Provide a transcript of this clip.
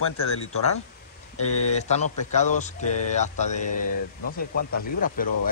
Puente del litoral. Están los pescados que hasta de no sé cuántas libras, pero